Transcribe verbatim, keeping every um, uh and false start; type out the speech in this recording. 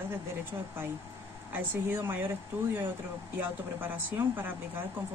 Del derecho del país. Ha exigido mayor estudio y autopreparación para aplicar con.